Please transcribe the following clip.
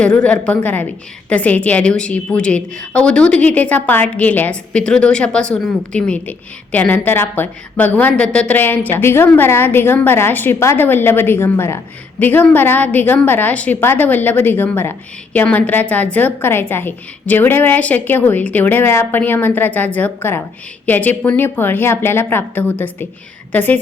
जरूर अर्पण करावे. तसेच या दिवशी पूजेत अवधूत गीतेचा पाठ गेल्यास पितृदोषापासून मुक्ती मिळते. त्यानंतर आपण भगवान दत्तात्रयांच्या दिगंबरा दिगंबरा श्रीपादवल्लभ दिगंबरा दिगंबरा दिगंबरा श्रीपादवल्लभ दिगंबरा या मंत्राचा जप करायचा आहे. जेवढ्या वेळा शक्य होईल तेवढ्या वेळा आपण या मंत्राचा जप करावा. याचे पुण्यफळ हे आपल्याला प्राप्त होत असते. तसेच.